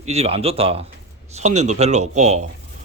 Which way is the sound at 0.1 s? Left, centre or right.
Right.